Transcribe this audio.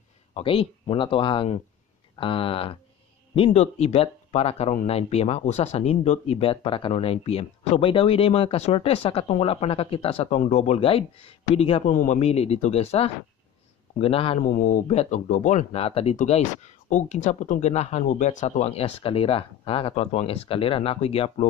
Okay, muna to ang nindot i-bet para karong 9 PM ha. Usa sa nindot i-bet para karong 9 PM. So by the way day mga kaswerte, sa katong wala pa nakakita sa tong double guide, pwede gihapon mo mamili dito guys ha. Kung ganahan mo mo bet og double, naata dito guys. Ug kinsa po tong ganahan mo bet sa tuang eskalera ha, kato tuang eskalera na ako'y gi-upload.